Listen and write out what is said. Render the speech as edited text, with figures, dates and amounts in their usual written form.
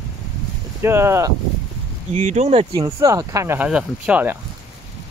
这雨中的景色看着还是很漂亮。